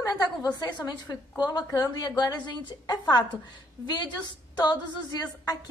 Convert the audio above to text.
Comentar com vocês, somente fui colocando e agora, gente, é fato. Vídeos todos os dias aqui.